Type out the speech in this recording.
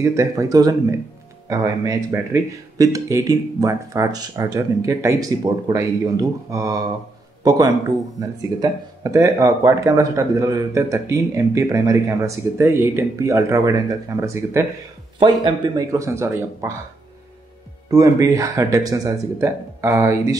ಸಿಗುತ್ತೆ. 5000 mAh battery with 18 watt fast charger. ನಿಮಗೆ type C port ಕೂಡ ಈ ಒಂದು ಪೋಕೋ M2ನಲ್ಲಿ ಸಿಗುತ್ತೆ. ಮತ್ತು Quad camera setup ಇದರಲ್ಲಿ ಇರುತ್ತೆ. 13 MP primary camera ಸಿಗುತ್ತೆ, 8 MP ultra wide angle camera ಸಿಗುತ್ತೆ, 5 MP micro sensor, ಯಪ್ಪ, 2 MP depth sensor ಸಿಗುತ್ತೆ. ಇದಿಷ್ಟು.